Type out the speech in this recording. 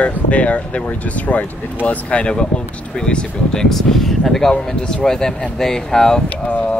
There, they were destroyed. It was kind of old Tbilisi buildings, and the government destroyed them, and they have.